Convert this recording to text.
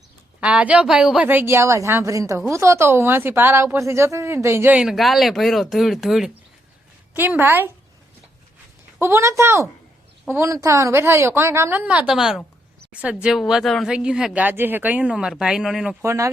હા, જો ભાઈ ઊભા થઈ ગયા અવાજ સાંભળીને. તો હું તો માંથી પારા ઉપરથી જતી હતી ને તો જોઈને ગાલે ભર્યો ધૂળ ધૂળ. કેમ ભાઈ, ઊભું નથી થાવું? ઊભું નથી થવાનું, બેઠા રહ્યો, કોઈ કામ નથી માર તમારું. વરસાદ જેવું વાતાવરણ થઈ ગયું હે, ગાજે હે કયું નો. મારા ભાઈ નો ફોન આવી.